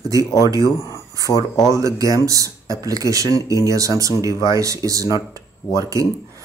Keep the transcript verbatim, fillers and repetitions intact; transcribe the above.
The audio for all the games application in your Samsung device is not working.